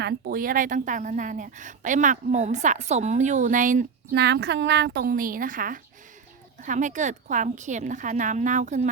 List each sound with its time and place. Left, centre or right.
0.0 s a woman's voice: right